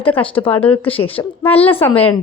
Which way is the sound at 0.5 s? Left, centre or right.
Centre.